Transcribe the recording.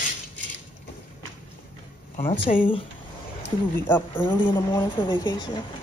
When I tell you, people be up early in the morning for vacation.